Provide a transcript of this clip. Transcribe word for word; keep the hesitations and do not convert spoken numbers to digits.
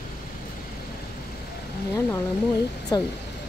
Nó nó là mua ít sự.